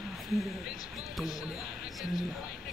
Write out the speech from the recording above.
Itu dia, serilah.